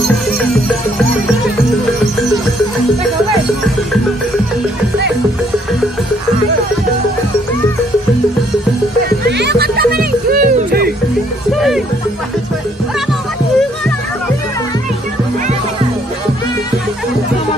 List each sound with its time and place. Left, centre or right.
9.4 s music: right
11.5 s music: centre